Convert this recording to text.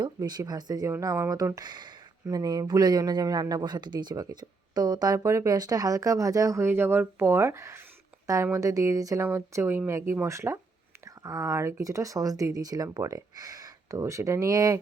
বেশি ভাজতে যেও না, আমার মতন মানে ভুলে যেও না যে আমি রান্না বসাতে দিয়েছি বা কিছু। তো তারপরে পেঁয়াজটা হালকা ভাজা হয়ে যাওয়ার পর তার মধ্যে দিয়ে দিয়েছিলাম হচ্ছে ওই ম্যাগি মশলা আর কিছুটা সস দিয়ে দিয়েছিলাম পরে। তো সেটা নিয়ে।